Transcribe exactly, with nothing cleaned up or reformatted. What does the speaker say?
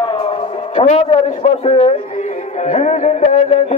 Çuval yarışması jürinin değerlendirmesi.